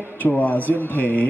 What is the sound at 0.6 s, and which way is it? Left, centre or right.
Speech, right.